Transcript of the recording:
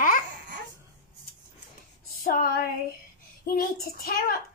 So you need to tear up.